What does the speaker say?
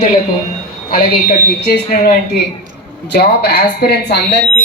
అలాగే ఇక్కడికి ఇచ్చేసినటువంటి జాబ్ ఆస్పిరెంట్స్ అందరికీ.